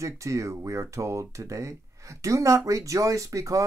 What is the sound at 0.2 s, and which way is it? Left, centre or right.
Speech, right.